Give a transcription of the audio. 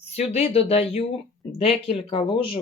Сюди додаю декілька ложок.